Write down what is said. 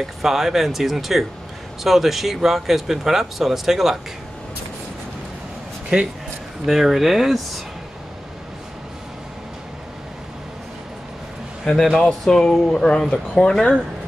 5 and Season 2. So the sheetrock has been put up, so let's take a look. Okay, there it is. And then also around the corner.